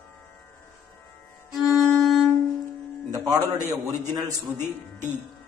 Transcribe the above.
இந்த பாடலுடைய ஒரிஜினல் ஸ்ருதி டி.